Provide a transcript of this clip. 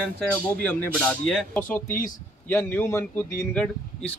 है वो भी हमने बढ़ा दिया है। 230 या न्यू मनकू दीनगढ़ इस।